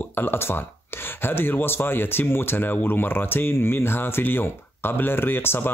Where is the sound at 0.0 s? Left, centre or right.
Left.